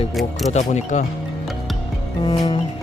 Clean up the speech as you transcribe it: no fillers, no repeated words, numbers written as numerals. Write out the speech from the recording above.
되고 그러다 보니까.